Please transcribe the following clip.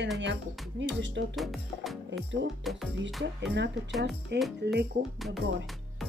На няколко дни, защото ето, то се вижда, едната част е леко нагоре.